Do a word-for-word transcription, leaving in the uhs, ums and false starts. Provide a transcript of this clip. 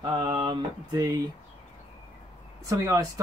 Um, the something I started.